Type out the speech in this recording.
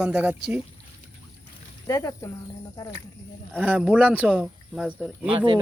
দেখাচ্ছি। হ্যাঁ, বুলানছ মাছ ধরে।